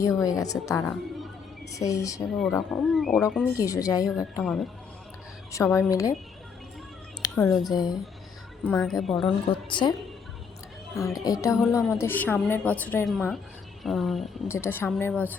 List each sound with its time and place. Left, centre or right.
0.0 s a woman's voice: centre
2.3 s a woman's voice: centre
3.6 s a woman's voice: centre
7.2 s a sound: centre
7.6 s a woman's voice: centre
8.6 s a woman's voice: centre
9.1 s a woman's voice: centre
10.9 s a woman's voice: centre
11.5 s a woman's voice: centre
11.9 s a woman's voice: centre